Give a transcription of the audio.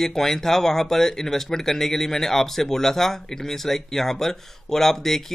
ये कॉइन था वहाँ पर इन्वेस्टमेंट करने के लिए मैंने आपसे बोला था, it means like यहाँ पर, और आप देखिए।